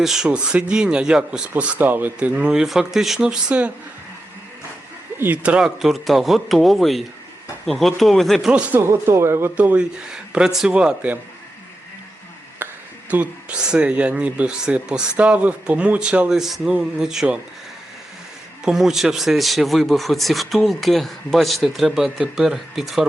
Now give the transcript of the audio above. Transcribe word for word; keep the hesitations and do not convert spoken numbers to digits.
Що, сидіння якось поставити. Ну і фактично все. І трактор та готовий. Готовий, не просто готовий, а готовий працювати. Тут все, я ніби все поставив, помучались, ну нічого. Помучився, я ще вибив оці втулки. Бачите, треба тепер підфарбувати.